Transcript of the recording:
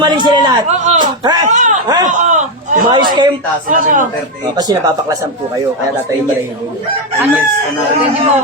Sinungaling sila lahat. Oo. Ha? Ha? Umayos kayo. Sinabi mo 38. Oh, kasi nababaklasan po kayo, kaya tatayo yung balahibo niyo. 10 years ka na rin.